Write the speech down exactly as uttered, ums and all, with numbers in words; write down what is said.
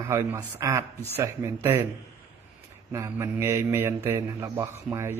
ហើយមកស្អាតពិសេសមែនទែនណា មិនងាយមានទេណារបស់ខ្មែរ។